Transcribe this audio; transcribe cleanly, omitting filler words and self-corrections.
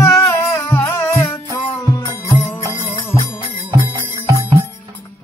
চল।